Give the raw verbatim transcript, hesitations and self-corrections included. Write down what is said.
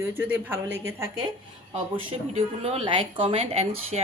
যদি ভালো লেগে থাকে অবশ্যই ভিডিওগুলো like, comment and share.